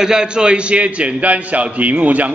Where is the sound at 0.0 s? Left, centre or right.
Centre.